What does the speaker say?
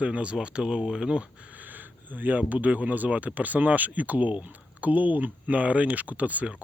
Назвав тиловою. Ну, я буду його називати персонаж і клоун. Клоун на арені шкутоцирку.